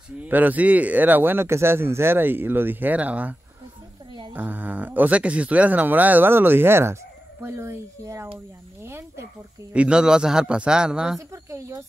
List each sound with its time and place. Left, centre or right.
0.2 s speech: right
8.8 s snake: right
9.7 s a man's voice: centre
11.1 s speech: right